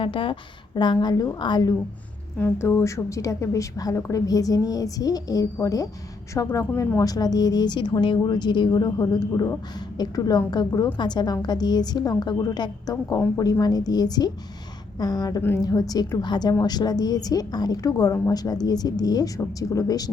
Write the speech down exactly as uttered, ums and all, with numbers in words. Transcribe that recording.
ডাঁটা, রাঙালু, আলু। তো সবজিটাকে বেশ ভালো করে ভেজে নিয়েছি। এরপরে সব রকমের মশলা দিয়ে দিয়েছি, ধনে গুঁড়ো, জিরে গুঁড়ো, হলুদ গুঁড়ো, একটু লঙ্কা গুঁড়ো, কাঁচা লঙ্কা দিয়েছি। লঙ্কা গুঁড়োটা একদম কম পরিমাণে দিয়েছি। আর হচ্ছে একটু ভাজা মশলা দিয়েছি আর একটু গরম মশলা দিয়েছি। দিয়ে সবজিগুলো বেশ।